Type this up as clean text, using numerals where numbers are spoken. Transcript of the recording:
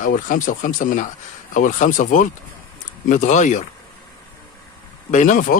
أو ال5 و5 من أو ال5 فولت متغير، بينما في.